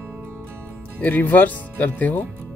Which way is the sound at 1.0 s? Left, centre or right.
Left.